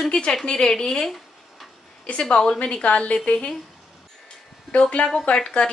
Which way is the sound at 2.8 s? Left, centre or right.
Left.